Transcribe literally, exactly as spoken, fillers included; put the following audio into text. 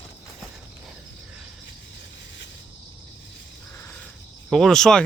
요거는 수확.